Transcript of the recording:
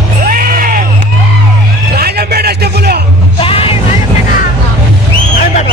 రాజంపేట స్టెప్పులు.